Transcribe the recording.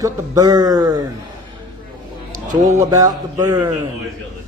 Got the burn. It's all about the burn.